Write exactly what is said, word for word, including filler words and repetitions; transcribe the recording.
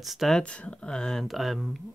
That's that, and I'm